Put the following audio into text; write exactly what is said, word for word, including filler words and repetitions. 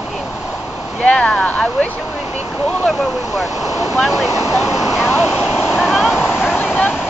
Yeah, I wish it would be cooler where we were. Well, finally the sun is out uh, early enough.